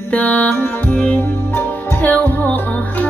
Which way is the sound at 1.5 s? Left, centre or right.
Left.